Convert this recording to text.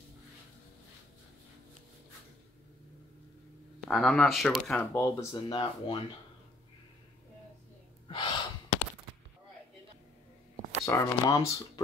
And I'm not sure what kind of bulb is in that one. Sorry, my mom's